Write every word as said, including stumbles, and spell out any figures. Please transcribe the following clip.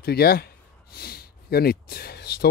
Ugye? Jön itt.